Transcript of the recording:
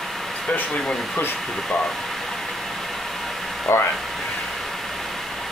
Especially when you push it to the bottom. All right.